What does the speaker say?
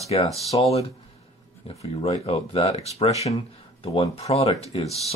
Gas, solid. If we write out that expression, the one product is